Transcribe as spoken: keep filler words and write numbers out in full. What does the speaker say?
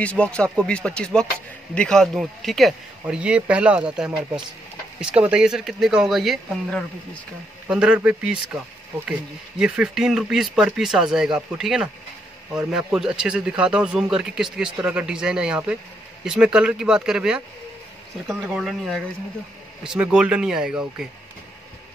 बीस बॉक्स आपको बीस पच्चीस बॉक्स दिखा दूँ, ठीक है। और ये पहला आ जाता है हमारे पास, इसका बताइए सर कितने का होगा ये? पंद्रह रुपये पीस का। पंद्रह रुपये पीस का, ओके। ये फिफ्टीन रुपीज़ पर पीस आ जाएगा आपको, ठीक है ना। और मैं आपको अच्छे से दिखाता हूँ जूम करके किस किस तरह का डिज़ाइन है यहाँ पे। इसमें कलर की बात करें भैया? Sir colour golden ही आएगा इसमें तो। इसमें गोल्डन ही आएगा, ओके।